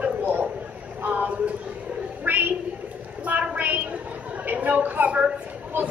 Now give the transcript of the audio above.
The wool. Rain, a lot of rain, and no cover will